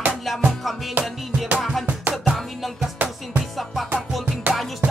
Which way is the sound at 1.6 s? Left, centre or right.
Centre.